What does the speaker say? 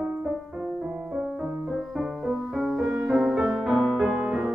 (no speech)